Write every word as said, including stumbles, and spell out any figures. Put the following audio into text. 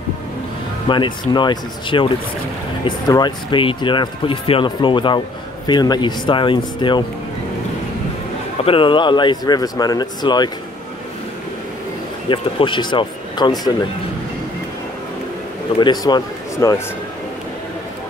Man, it's nice, it's chilled, it's, it's the right speed. You don't have to put your feet on the floor without feeling that you're standing still. I've been on a lot of lazy rivers, man, and it's like you have to push yourself constantly. But with this one, it's nice.